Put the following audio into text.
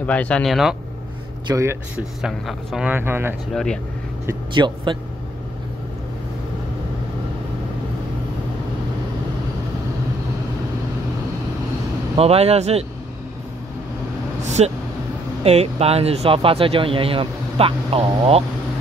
103年喽，9月13号，松安河南16点19分。我拍的是4A 8是刷发车就沿线8哦。